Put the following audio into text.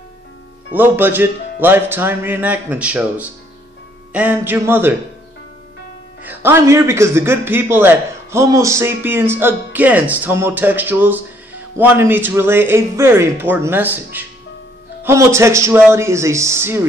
Low-budget, lifetime reenactment shows. And your mother. I'm here because the good people at Homo Sapiens Against Homotextuals wanted me to relay a very important message. Homotextuality is a serious